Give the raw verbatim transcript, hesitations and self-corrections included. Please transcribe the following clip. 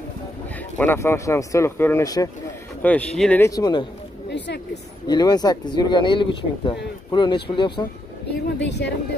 Mana avtomashinamiz to'liq ko'rinishi. Xo'sh, yili nechi buni? o'n sakkiz. Yili o'n sakkiz, yurgani ellik uch mingta. Puli nechi pul deyapsan? Yigirma besh yarim.